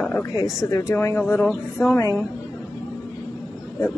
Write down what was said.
Okay, so they're doing a little filming. It